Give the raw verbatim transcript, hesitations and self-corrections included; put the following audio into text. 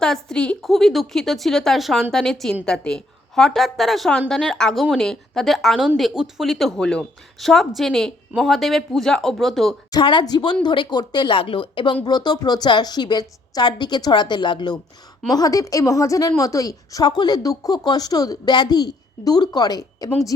তার স্ত্রী খুবই দুঃখিত ছিল তার সন্তানের চিন্তাতে। হঠাৎ তারা সন্তানের আগমনে তাদের আনন্দে উৎফুল্লিত হলো। সব জেনে মহাদেবের পূজা ও ব্রত সারা জীবন ধরে করতে লাগলো এবং ব্রত প্রচার শিবের চারদিকে ছড়াতে লাগলো। মহাদেব এই মহাজনের মতোই সকলের দুঃখ, কষ্ট, ব্যাধি দূর করে এবং।